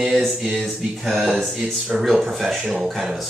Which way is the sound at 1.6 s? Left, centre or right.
Right.